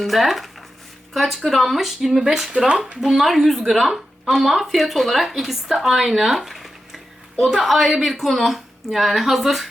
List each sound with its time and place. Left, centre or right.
0.0 s speech: centre
2.5 s speech: right
3.0 s speech: centre